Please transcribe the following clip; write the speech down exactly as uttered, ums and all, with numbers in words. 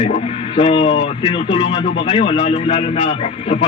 So, tinutulungan ho ba kayo, lalong-lalo na sa